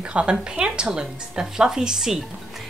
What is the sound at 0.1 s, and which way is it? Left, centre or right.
Speech, right.